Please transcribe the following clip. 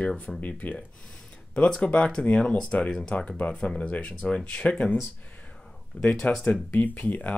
From BPA. But let's go back to the animal studies and talk about feminization. So in chickens, they tested BPF.